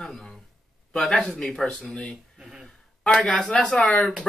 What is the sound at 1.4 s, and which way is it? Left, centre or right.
Speech, centre.